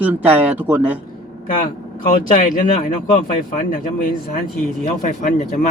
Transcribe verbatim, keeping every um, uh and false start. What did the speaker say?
ชื่นใจอะทุกคนเลย ก็เข้าใจแล้วนะไอ้เนาะความใฝ่ฝันอยากจะมาเห็นสถานที่ที่เฮาใฝ่ฝันอยากจะมา